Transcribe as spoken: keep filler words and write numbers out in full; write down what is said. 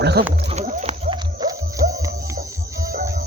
แล้วครับ